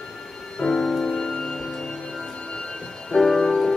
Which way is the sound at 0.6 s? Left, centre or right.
Centre.